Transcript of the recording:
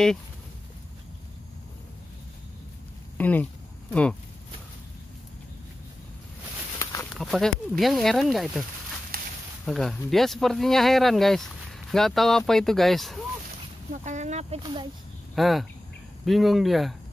Ini. Oh. Apa dia heran nggak itu? Oke, dia sepertinya heran guys. Nggak tahu apa itu guys. Makanan apa itu guys? Hah, bingung dia.